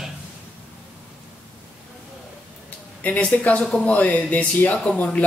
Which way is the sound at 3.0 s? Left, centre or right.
Left.